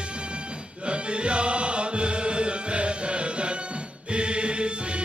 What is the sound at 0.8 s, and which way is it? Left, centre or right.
Music, right.